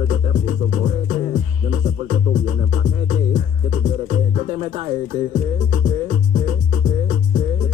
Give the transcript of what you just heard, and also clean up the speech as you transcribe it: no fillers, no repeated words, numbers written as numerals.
Yo te puse un cohete. Yo no sé por qué tú vienes en paquete. Que tú quieres que yo te meta este.